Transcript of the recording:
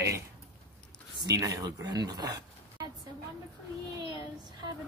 Senile grandmother. Had some wonderful years, haven't